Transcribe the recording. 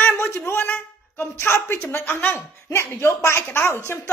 មួយចំនួនណាកុំឆោតពីចំណុចអស់ហ្នឹងអ្នកនយោបាយក៏ដោយខ្ញុំ។